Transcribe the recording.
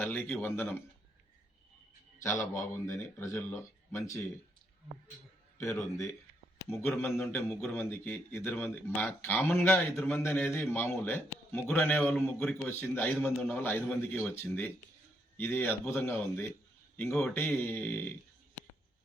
తల్లికి వందనం చాలా బాగుందని ప్రజల్లో మంచి పేరు ఉంది. ముగ్గురు మంది ఉంటే ముగ్గురు మందికి, ఇద్దరు మంది, మా కామన్గా ఇద్దరు మంది అనేది మామూలే. ముగ్గురు అనేవాళ్ళు ముగ్గురికి వచ్చింది, ఐదు మంది ఉన్న వాళ్ళు ఐదు మందికి వచ్చింది. ఇది అద్భుతంగా ఉంది. ఇంకొకటి.